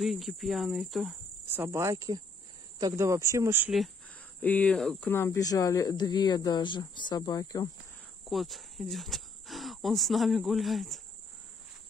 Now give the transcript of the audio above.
Пьяные, то собаки. Тогда вообще мы шли, и к нам бежали две даже собаки. Он, кот идет, он с нами гуляет.